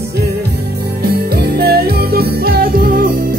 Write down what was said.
No meio do fogo.